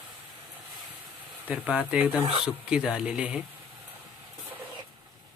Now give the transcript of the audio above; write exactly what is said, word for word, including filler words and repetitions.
तर पहा, ते एकदम सुकी झालेली आहे.